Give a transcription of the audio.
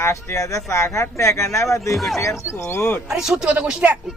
5 টাকা চা খাট টাকা না বা 2 কোটি টাকার ফুট। আরে সত্যি কথা কইস না।